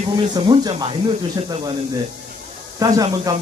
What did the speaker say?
보면서 문자 많이 넣어주셨다고 하는데 다시 한번.